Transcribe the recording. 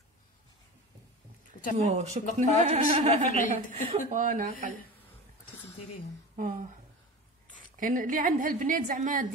شفت في العيد. وأنا عقل كنت تديريهم. كان اللي عندها البنات زعما.